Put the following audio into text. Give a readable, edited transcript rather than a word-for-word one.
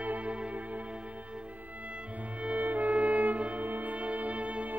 (no speech)